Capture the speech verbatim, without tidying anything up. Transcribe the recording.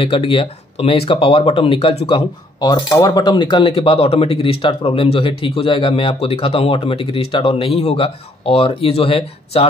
Cut गया। तो मैं इसका पावर बटन निकाल चुका हूं और पावर बटन निकालने के बाद automatic restart problem जो है ठीक हो जाएगा। मैं आपको दिखाता हूं, ऑटोमेटिक रिस्टार्ट और नहीं होगा। और ये जो है चार्ज।